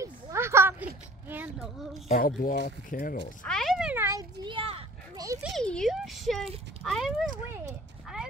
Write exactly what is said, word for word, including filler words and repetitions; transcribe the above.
Blow out the candles. I'll blow out the candles. I have an idea. Maybe you should. I have a wait. I